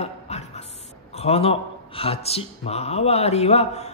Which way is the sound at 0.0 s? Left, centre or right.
Centre.